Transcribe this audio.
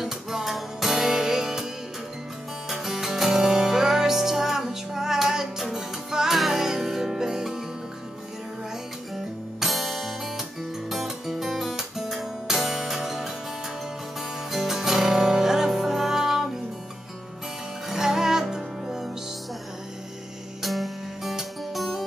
The wrong way. First time I tried to find you, babe, I couldn't get it right. Then I found you at the riverside.